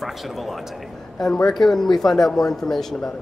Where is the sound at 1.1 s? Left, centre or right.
Centre.